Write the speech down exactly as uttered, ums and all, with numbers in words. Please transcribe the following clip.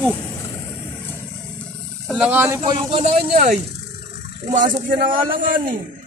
Alanganin pa yung kanaan niya eh. Pumasok siya ng alanganin.